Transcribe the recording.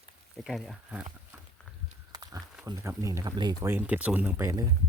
ใกล้ๆเลยอ่ะฮะ อ่ะคนนะครับนี่นะครับเลขตัวเอ็น7018เลย